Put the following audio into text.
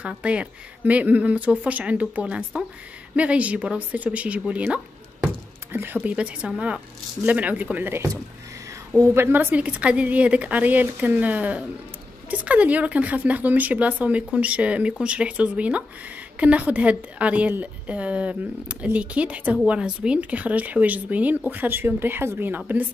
خطير، mais ما توفرش عنده pour l'instant، mais غيجيبو، راه وصيتو باش يجيبوا لينا هاد الحبيبات حتى هما، بلا ما نعاود لكم على ريحتهم. وبعد مرات ملي كيتقادي لي هذاك اريال، كان تتقادى ليا ولا كنخاف ناخذو من شي بلاصة وما يكونش ريحته زوينة، كناخذ هاد اريال liquide، حتى هو راه زوين، كيخرج الحوايج زوينين وخرج فيهم ريحه زوينة. بالنسبة.